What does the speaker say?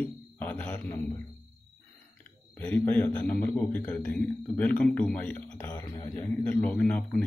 Aadhaar number, verify Aadhaar number को okay कर देंगे तो welcome to my आधार में आ जाएंगे। इधर लॉगिन आपको नहीं।